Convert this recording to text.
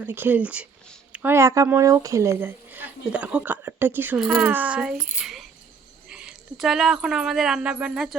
মানে খেলছে, আর একা মনেও খেলে যায়। তো দেখো কালারটা কি সুন্দর এসছে। তো চলো এখন আমাদের রান্না বান্না।